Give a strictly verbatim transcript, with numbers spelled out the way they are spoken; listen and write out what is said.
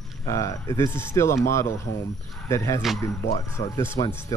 Uh, this is still a model home that hasn't been bought. So this one's still.